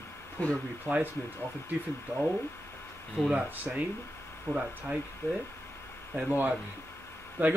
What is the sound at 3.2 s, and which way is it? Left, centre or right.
Speech, centre.